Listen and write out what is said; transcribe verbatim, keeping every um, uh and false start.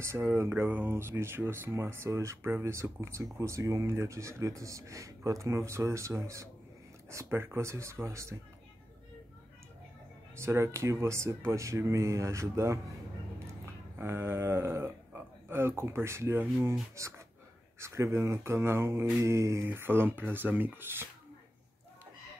A gravar uns vídeos massa hoje pra ver se eu consigo conseguir um milhão de inscritos e quatro mil visualizações. Espero que vocês gostem. Será que você pode me ajudar a, a compartilhando, inscrevendo no canal e falando para os amigos?